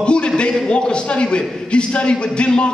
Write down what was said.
Who did David Walker study with? He studied with Denmark.